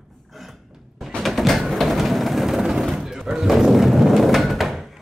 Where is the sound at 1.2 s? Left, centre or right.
Centre.